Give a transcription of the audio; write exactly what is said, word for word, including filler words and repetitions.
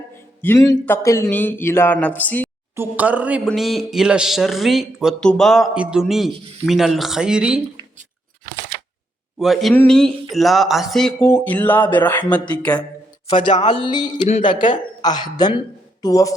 இன் தகில்னி இலா நப்சி துகர்ரிப்னி இல ஷர்ரி வ துபாஇதுனி மினல் ஹைரி வ இன்னி லா அசீகு இல்லா பிரஹ்மதிக ஃபஜஅல்லி இந்தக அஹ்தன். துவஃப்.